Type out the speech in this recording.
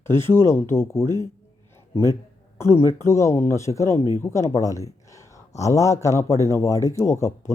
త్రిశూలంతో కూడి మెట్లు మెట్లుగా ఉన్న శిఖరం మీకు కనపడాలి. అలా కనపడిన వాడికి ఒక.